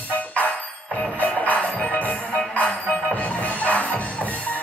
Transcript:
(no speech)